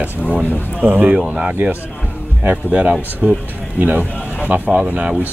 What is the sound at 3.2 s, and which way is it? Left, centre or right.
Speech, right.